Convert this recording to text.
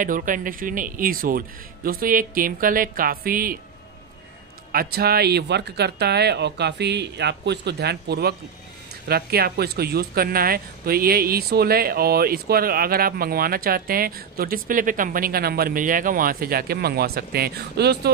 Dholka industry ने ई-सोल। दोस्तों ये केमिकल है, काफ़ी अच्छा ये वर्क करता है और काफ़ी आपको इसको ध्यानपूर्वक रख के आपको इसको यूज़ करना है। तो ये ई-सोल है और इसको अगर आप मंगवाना चाहते हैं तो डिस्प्ले पे कंपनी का नंबर मिल जाएगा, वहाँ से जाके मंगवा सकते हैं। तो दोस्तों।